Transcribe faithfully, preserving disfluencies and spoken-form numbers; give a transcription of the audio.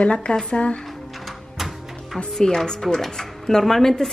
La casa así a oscuras. Normalmente